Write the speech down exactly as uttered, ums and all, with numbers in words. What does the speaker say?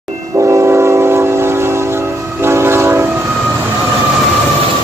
(no speech)